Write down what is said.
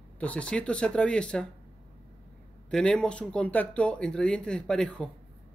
Entonces, si esto se atraviesa, tenemos un contacto entre dientes desparejo.